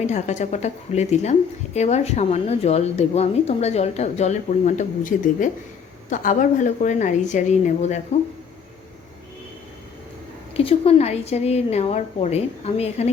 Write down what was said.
ঢাকা চাপাটা খুলে দিলাম। এবার সামান্য জল দেবো আমি, তোমরা জলের পরিমাণটা বুঝে দেবে। তো আবার ভালো করে নাড়িয়ে চাড়িয়ে নেব। দেখো কিছুক্ষণ নাড়িয়ে চাড়িয়ে নেওয়ার পরে আমি এখানে